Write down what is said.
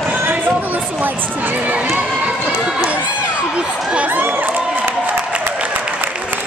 I think Alyssa likes to dribble because she keeps passing it.